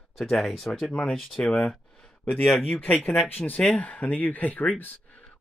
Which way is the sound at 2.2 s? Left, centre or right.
Left.